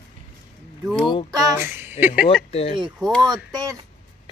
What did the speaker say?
Yuca, ejote. Ejotes.